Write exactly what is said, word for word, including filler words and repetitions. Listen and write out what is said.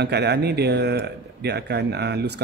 Keadaan ni dia dia akan uh, lose.